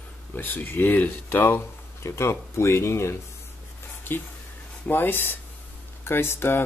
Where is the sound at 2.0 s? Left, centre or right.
Left.